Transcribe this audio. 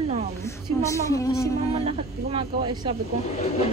Alam. Si mama lahat gumagawa. Eh, sabi ko,